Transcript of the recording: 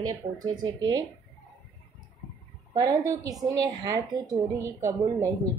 પૂછે છે કે પરંતુ કિસીને હાર की ચોરી કબૂલ નહીં.